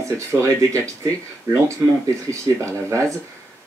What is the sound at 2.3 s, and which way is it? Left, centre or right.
Speech, right.